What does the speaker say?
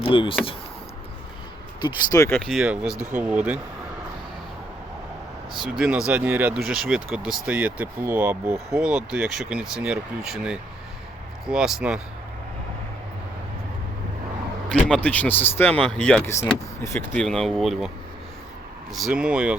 Особливість. Тут в стойках є воздуховоди. Сюди на задній ряд дуже швидко достає тепло або холод, якщо кондиціонер включений. Класна кліматична система, якісна, ефективна у Volvo. Зимою.